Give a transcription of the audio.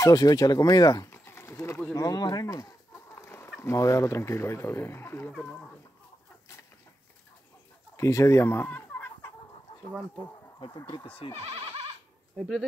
Socio, échale comida. No vamos a ninguno. No, déjalo tranquilo ahí, está bien. 15 días más. Se van todos. Falta un prietecito. El priete.